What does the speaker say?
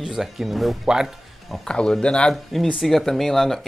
Aqui no meu quarto, é um calor danado. E me siga também lá no